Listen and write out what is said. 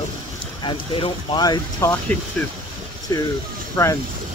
And they don't mind talking to friends.